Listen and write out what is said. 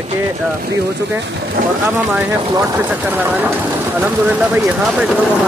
के फ्री हो चुके हैं और अब हम आए हैं प्लॉट पे चक्कर लगाने। अल्हम्दुलिल्लाह भाई यहाँ पे जो।